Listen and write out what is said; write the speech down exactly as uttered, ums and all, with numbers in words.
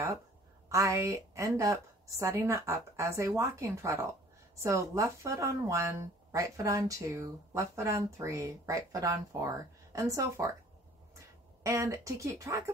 Up, I end up setting it up as a walking treadle. So left foot on one, right foot on two, left foot on three, right foot on four, and so forth. And to keep track of